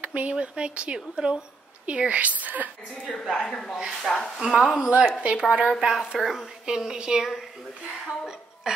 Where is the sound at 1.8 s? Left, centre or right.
Right.